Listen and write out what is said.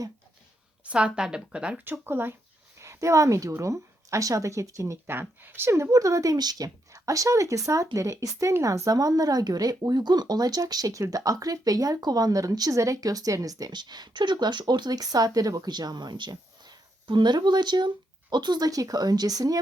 Saatler de bu kadar çok kolay. Devam ediyorum aşağıdaki etkinlikten. Şimdi burada da demiş ki aşağıdaki saatlere istenilen zamanlara göre uygun olacak şekilde akrep ve yelkovanlarını çizerek gösteriniz demiş. Çocuklar, şu ortadaki saatlere bakacağım önce. Bunları bulacağım. 30 dakika öncesini